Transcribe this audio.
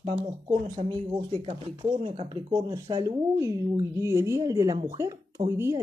Vamos con los amigos de Capricornio. Capricornio sale, uy, hoy día, el día de la mujer, hoy día.